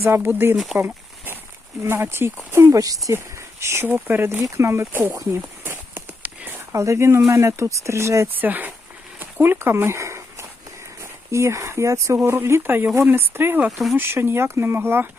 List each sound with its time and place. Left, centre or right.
0.0 s speech: right
0.5 s speech: centre
1.8 s speech: right
2.5 s speech: right
3.8 s speech: right
5.6 s horse: right
6.2 s a sound: right
6.7 s speech: right
7.3 s speech: right
8.4 s speech: right
9.4 s speech: right
12.6 s speech: right
13.7 s speech: centre
13.9 s speech: right